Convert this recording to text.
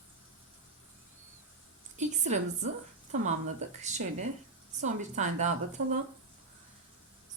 İlk sıramızı tamamladık. Şöyle son bir tane daha batalım.